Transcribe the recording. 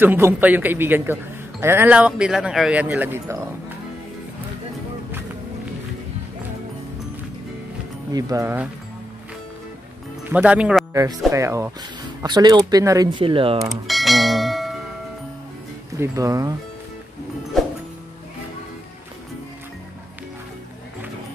Sumbong pa yung kaibigan ko. Ayan, ang lawak nila ng area nila dito. Oh. Diba? Madaming riders kaya oh. Actually open na rin sila. Oh. Diba?